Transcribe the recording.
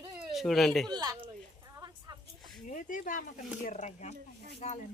చూడండి.